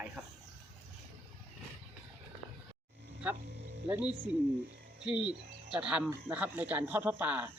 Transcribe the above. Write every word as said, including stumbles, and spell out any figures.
ครับ ครับ และนี่สิ่งที่จะทำนะครับในการทอดผ้าป่า